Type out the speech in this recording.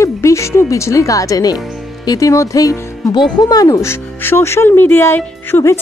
বিষ্ণু বিজলি গার্ডেনে। ইতিমধ্যেই বহু মানুষ সোশ্যাল মিডিয়ায় শুভেচ্ছা।